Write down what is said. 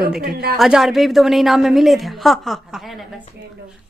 देखिए 1000 रुपये भी तो मैंने इनाम में मिले थे। हाँ हाँ हाँ।